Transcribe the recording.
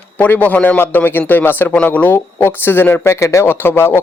পরিবহনের মাধ্যমে কিন্তু এই মাছের পোনাগুলো অক্সিজেনের প্যাকেটে অথবা